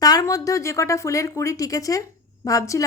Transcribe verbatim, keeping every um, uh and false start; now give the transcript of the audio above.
তার মধ্যেও যে কটা ফুলের কুড়ি টিকেছে, ভাবছিলাম।